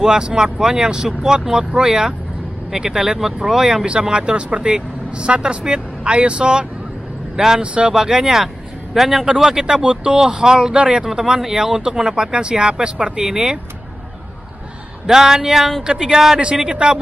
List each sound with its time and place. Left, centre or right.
0.0 s speech: centre
4.1 s speech: right
7.6 s speech: right
7.9 s speech: centre
15.0 s speech: centre